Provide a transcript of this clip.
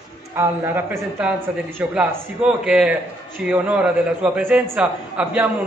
Alla rappresentanza del liceo classico che ci onora della sua presenza. Abbiamo